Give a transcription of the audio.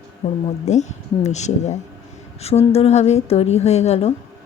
ওর মধ্যে মিশে যায়। সুন্দরভাবে তৈরি হয়ে গেল।